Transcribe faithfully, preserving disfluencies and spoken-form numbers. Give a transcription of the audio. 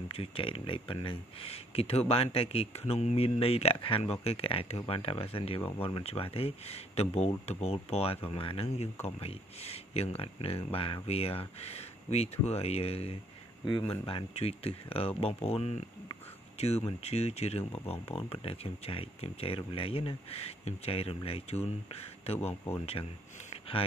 ជួយចែករំលែកប៉ុណ្ណឹង។ គេធ្វើបានតែគេក្នុងមានន័យលក្ខខណ្ឌរបស់គេ គេអាចធ្វើបាន តែបើសិនជាបងប្អូនមិនច្បាស់ទេ ដំបូលដំបូលពណ៌ប្រហែលហ្នឹង យើងក៏មិនយើងអត់នឹងបាទ វាវាធ្វើឲ្យយើងវាមិនបានជួយទិសបងប្អូន។ ជឿមិនជឿជារឿងរបស់បងប្អូន ប៉ុន្តែខ្ញុំចែកខ្ញុំចែករំលែកណា ខ្ញុំចែករំលែកជូនទៅបងប្អូនអញ្ចឹងហើយ។